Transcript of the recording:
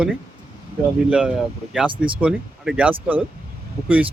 ఇక వీళ్ళ ఇప్పుడు గ్యాస్ తీసుకొని, అంటే గ్యాస్ కాదు, బుక్.